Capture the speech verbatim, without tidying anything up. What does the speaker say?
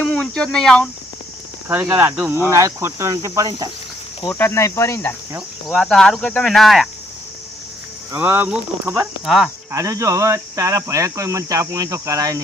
હું ઊંચો જ નહીં આવું. ખરેખર આધું હું ના ખોટો નથી પડી ને તાર. ખોટ જ નહીં પડી ને તાર. એવું? હવે આ તો સારું કે તમે ના આયા. હવે હું કહું ખબર? હા. આજે જો હવે તારા ભય કોઈ મને ચા પાણી તો કરાય નહીં.